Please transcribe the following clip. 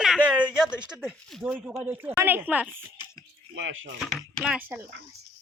দে ইয়া দে, step দে। অনেক মাছ। মাশাআল্লাহ। মাশাআল্লাহ।